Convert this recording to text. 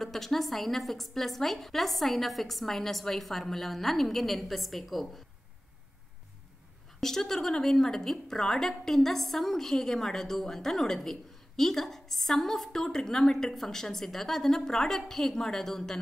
ತಕ್ಷಣ sine of x plus y plus sine of x minus y ಫಾರ್ಮುಲಾವನ್ನು ನಿಮಗೆ ನೆನಪಿಸ್ಬೇಕು. ಇಷ್ಟೊತ್ತವರೆಗೂ ನಾವೇನು ಮಾಡಿದ್ವಿ, ಪ್ರಾಡಕ್ಟಿಂದ ಸಮ್ ಹೇಗೆ ಮಾಡೋದು ಅಂತ ನೋಡಿದ್ವಿ. ಈಗ sum of two trigonometric functions ಇದ್ದಾಗ ಅದನ್ನು ಪ್ರಾಡಕ್ಟ್ ಹೇಗೆ ಮಾಡೋದು ಅಂತ.